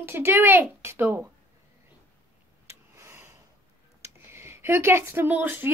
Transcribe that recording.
To do it though. Who gets the most